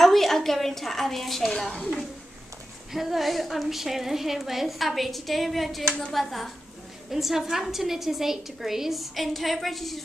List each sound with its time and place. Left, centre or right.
0.0 s a woman's voice: centre
1.6 s a woman's voice: centre
2.9 s a woman's voice: centre
5.9 s a woman's voice: centre
6.1 s a woman's voice: centre